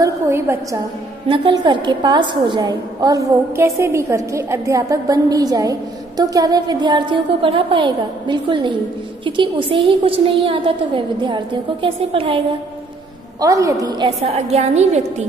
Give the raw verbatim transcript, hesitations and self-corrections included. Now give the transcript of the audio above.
अगर कोई बच्चा नकल करके पास हो जाए और वो कैसे भी करके अध्यापक बन भी जाए तो क्या वह विद्यार्थियों को पढ़ा पाएगा? बिल्कुल नहीं, क्योंकि उसे ही कुछ नहीं आता तो वह विद्यार्थियों को कैसे पढ़ाएगा। और यदि ऐसा अज्ञानी व्यक्ति।